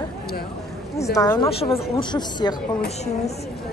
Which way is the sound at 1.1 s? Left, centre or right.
Centre.